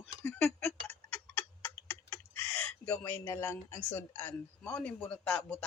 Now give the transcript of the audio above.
Gamay na lang ang sudan. Mao ning buta.